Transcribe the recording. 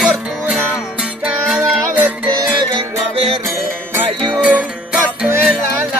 fortuna, cada vez que vengo a verte hay un pato en la.